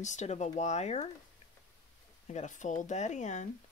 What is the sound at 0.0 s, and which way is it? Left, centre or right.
Speech, left.